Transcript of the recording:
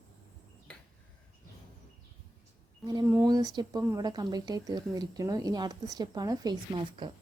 അങ്ങനെ 3 സ്റ്റെപ്പും ഇവിടെ കംപ്ലീറ്റ് ആയി തീർന്നിരിക്കുന്നു. ഇനി അടുത്ത സ്റ്റെപ്പാണ് ഫേസ് മാസ്ക്.